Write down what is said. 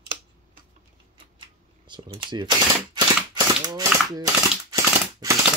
So let's see if it, oh shit. If it's